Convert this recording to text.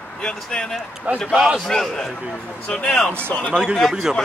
You understand that? The Bible That's God's word. says that. So now we're going to go back to our